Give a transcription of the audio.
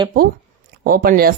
రేపు ఓపెన్ చేస్తాం.